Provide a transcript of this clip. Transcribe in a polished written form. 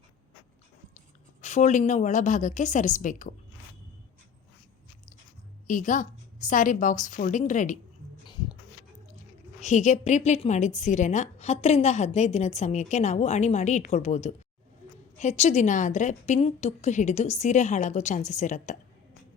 ಫೋಲ್ಡಿಂಗ್ನ ಒಳಭಾಗಕ್ಕೆ ಸರಿಸಬೇಕು. ಈಗ sari box folding ready. ಹೀಗೆ ಪ್ರೀಪ್ಲೀಟ್ ಮಾಡಿದ ಸೀರೆನ 10ರಿಂದ 15 ದಿನದ ಸಮಯಕ್ಕೆ ನಾವು ಅಣಿ ಮಾಡಿ ಇಟ್ಕೊಳ್ಬೋದು. ಹೆಚ್ಚು ದಿನ ಆದರೆ ಪಿನ್ ತುಕ್ಕು ಹಿಡಿದು ಸೀರೆ ಹಾಳಾಗೋ ಚಾನ್ಸಸ್ ಇರುತ್ತೆ.